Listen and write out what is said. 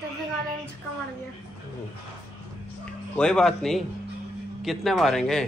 ने छक्का मार दिया। कोई बात नहीं, कितने मारेंगे?